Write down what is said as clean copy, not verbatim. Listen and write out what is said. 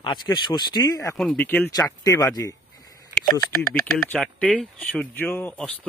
আজকে ষষ্ঠী, এখন বিকেল 4টে বাজে। ষষ্ঠীর বিকেল 4টে, সূর্য অস্ত।